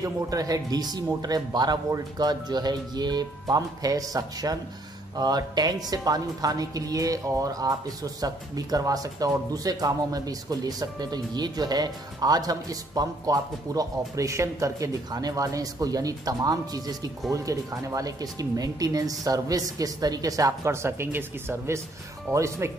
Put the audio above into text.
जो मोटर है DC motor है, 12 वोल्ट का जो है ये पंप है, सक्शन टैंक से पानी उठाने के लिए, और आप इसको सक भी करवा सकते हैं और दूसरे कामों में भी इसको ले सकते हैं। तो ये जो है आज हम इस पंप को आपको पूरा ऑपरेशन करके दिखाने वाले हैं, इसको यानी तमाम चीज़ें इसकी खोल के दिखाने वाले हैं कि इसकी मेंटेनेंस सर्विस किस तरीके से आप कर सकेंगे, इसकी सर्विस और इसमें।